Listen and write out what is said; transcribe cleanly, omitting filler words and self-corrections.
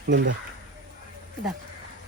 എന്താ? ഇതാ.